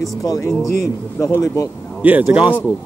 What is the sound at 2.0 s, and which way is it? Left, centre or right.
Speech, centre.